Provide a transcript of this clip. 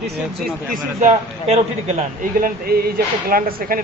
This is the parotid gland. এই gland, এই যে একটা গ্ল্যান্ড আছে এখানে।